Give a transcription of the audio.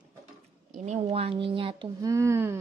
Ini wanginya tuh.